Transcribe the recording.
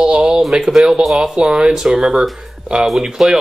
All, make available offline. So remember, when you play